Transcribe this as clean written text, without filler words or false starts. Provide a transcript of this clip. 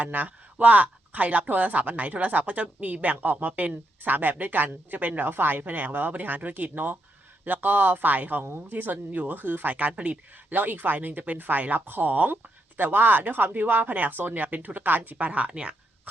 นะว่าใครรับโทรศัพท์อันไหนโทรศัพท์ก็จะมีแบ่งออกมาเป็น3แบบด้วยกัน จะเป็นแบบว่าฝ่ายแผนกแบบว่าบริหารธุรกิจเนาะแล้วก็ฝ่ายของที่ซนอยู่ก็คือฝ่ายการผลิต แล้วอีกฝ่ายหนึ่งจะเป็นฝ่ายรับของ แต่ว่าด้วยความที่ว่าแผนกโซนเนี่ยเป็นธุรการจิปาถะเนี่ย